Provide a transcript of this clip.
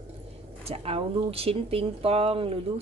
จะเอาลูกชิ้นปิงปองหรือลูก